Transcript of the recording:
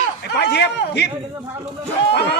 ไอ้ไปทิพย์ทิพย์